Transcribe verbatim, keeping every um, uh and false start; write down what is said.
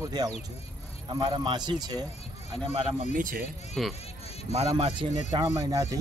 આવું છું. આ મારા માસી છે અને મારા મમ્મી છે. મારા માસીને ત્રણ મહિનાથી.